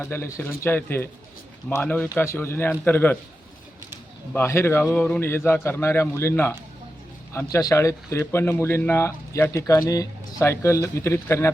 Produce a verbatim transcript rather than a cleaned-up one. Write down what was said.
महाविद्यालय सिरोंचा येथे मानव विकास योजनेअंतर्गत बाहेर गावावरून ये जा करणाऱ्या मुलींना आमच्या शाळेत त्रेपन्न मुलींना या ठिकाणी सायकल वितरित करण्यात.